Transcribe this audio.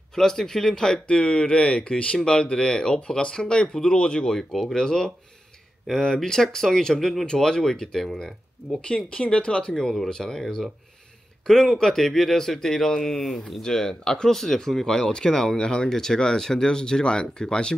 플라스틱 필름 타입들의 그 신발들의 어퍼가 상당히 부드러워지고 있고, 그래서 밀착성이 점점 좀 좋아지고 있기 때문에 뭐 킹베터 같은 경우도 그렇잖아요. 그래서 그런 것과 대비를 했을 때 이런 이제 아크로스 제품이 과연 어떻게 나오느냐 하는 게 제가 현재로서 제일 관심.